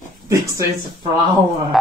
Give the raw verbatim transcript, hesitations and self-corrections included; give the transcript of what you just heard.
This is flower.